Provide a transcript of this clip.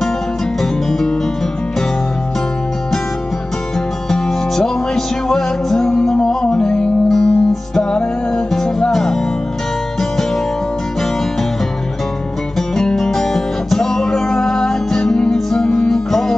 She told me she worked in the morning, started to laugh. I told her I didn't and crawled.